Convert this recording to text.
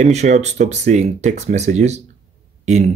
Let me show you how to stop seeing text messages in